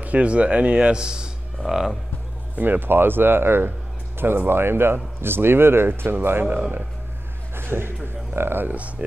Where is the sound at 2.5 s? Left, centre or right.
Right.